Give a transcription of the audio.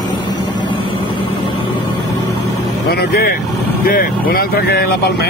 Bueno, ¿qué? ¿Qué? Un altre che la Palmera?